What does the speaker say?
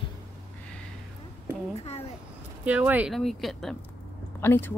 Yeah, wait, let me get them. I need to.